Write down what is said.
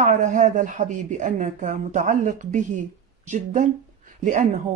شعر هذا الحبيب بأنك متعلق به جدا لأنه.